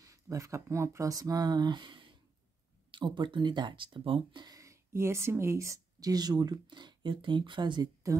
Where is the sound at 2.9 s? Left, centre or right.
Right.